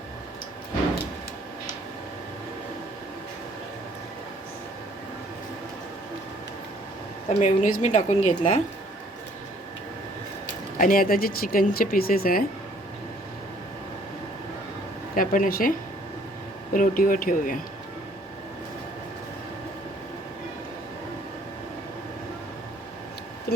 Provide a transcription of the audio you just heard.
तर मेयोनीज मी टाकून घेतला आणि आता जे चिकनचे पीसेस आहे ते आपण असे रोटीवर ठेवूया.